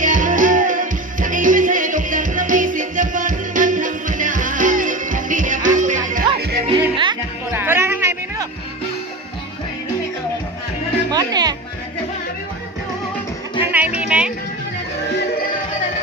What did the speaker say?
ใจไม่ใช่ตกจำและมีสิทธิ์จะฝันมันธรรมดา ของที่อยากเป็น ฮะโซดาข้างในมีไหมลูก มดเนี่ย ข้างในมีไหม